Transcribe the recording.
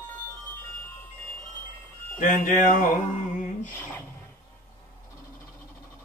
Down, down.